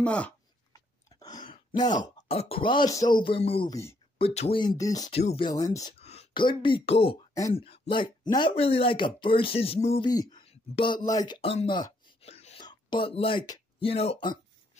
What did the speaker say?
Now, a crossover movie between these two villains could be cool, and like not really like a versus movie, but like, you know,